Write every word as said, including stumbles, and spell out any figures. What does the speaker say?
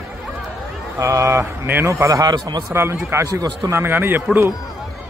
నేను పదహారు సంవత్సరాల నుంచి కాశీకి వస్తున్నాను, కానీ ఎప్పుడు